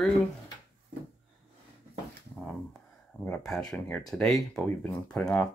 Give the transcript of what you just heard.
I'm going to patch in here today, but we've been putting off.